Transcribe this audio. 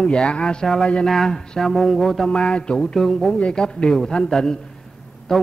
Giả Assalayana Sa môn Gotama chủ trương bốn giai cấp đều thanh tịnh. Tôn.